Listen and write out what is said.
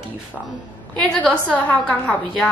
地方，因为这个色号刚好比较。